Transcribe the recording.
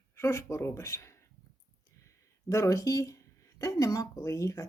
Що ж поробиш? Дорогі, та й нема коли їхати.